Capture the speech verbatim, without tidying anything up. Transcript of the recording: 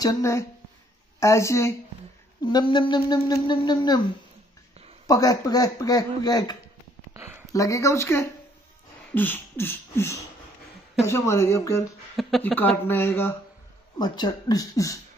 चलना है ऐसे नम नम नम नम नम नम नम नम पकैक पकैक पकैक पकैक लगेगा उसके, ऐसा मारेगी अब क्या ये काटने आएगा मच्छर।